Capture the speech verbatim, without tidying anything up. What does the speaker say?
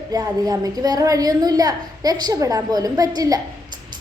രാധികാമ്മയ്ക്ക് വേറെ വഴിയൊന്നുമില്ല, രക്ഷപ്പെടാൻ പോലും പറ്റില്ല.